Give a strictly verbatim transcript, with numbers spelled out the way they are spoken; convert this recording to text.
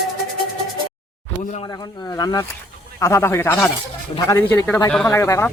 তো বন্ধুরা, আমাদের এখন আহ, রান্নার আধা আধা হয়ে গেছে, আধা আধা। তো ঢাকা দিয়ে দিচ্ছে, দেখতে ভাই, কতক্ষণ লাগবে ভাই এখন?